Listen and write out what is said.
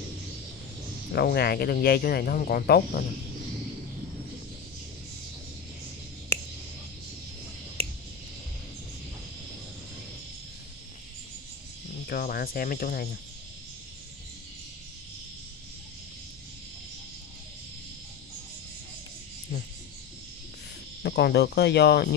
Lâu ngày cái đường dây chỗ này nó không còn tốt nữa nè. Cho bạn xem cái chỗ này nè. Nó còn được do.